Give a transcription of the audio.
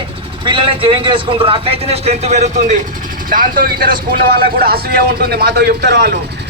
పిల్లల్ని జాయిన్ చేసుకుంటారు. అట్లయితేనే స్ట్రెంత్ పెరుగుతుంది. దాంతో ఇతర స్కూళ్ళ వాళ్ళకు కూడా అసూయ ఉంటుంది. మాతో చెప్తారు వాళ్ళు.